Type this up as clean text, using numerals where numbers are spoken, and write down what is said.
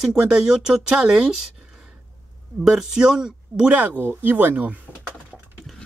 58 Challenge versión Bburago. Y bueno,